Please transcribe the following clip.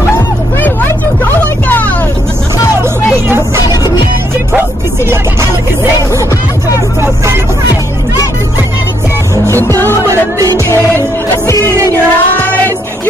Wait, why'd you go like that? Oh, wait, you're You know what I'm thinking. I see it in your eyes.